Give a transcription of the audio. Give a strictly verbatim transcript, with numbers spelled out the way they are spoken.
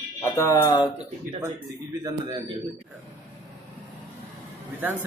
आता ticket B त्यांना देण्यात येईल. विधानसभा.